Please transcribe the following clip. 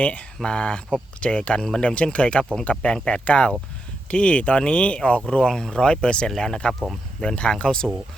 มาพบเจอกันเหมือนเดิมเช่นเคยครับผมกับแปลง 89 ที่ตอนนี้ออกรวง 100%แล้วนะครับผมเดินทางเข้าสู่